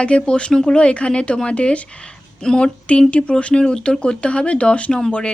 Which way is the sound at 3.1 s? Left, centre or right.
Left.